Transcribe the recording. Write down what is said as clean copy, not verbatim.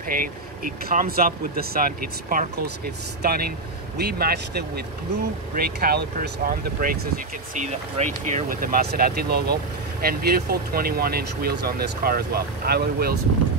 Paint. It comes up with the sun, it sparkles, it's stunning. We matched it with blue brake calipers on the brakes, as you can see right here with the Maserati logo, and beautiful 21-inch wheels on this car as well. Alloy wheels.